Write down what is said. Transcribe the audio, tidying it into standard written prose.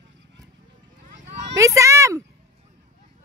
Bisam!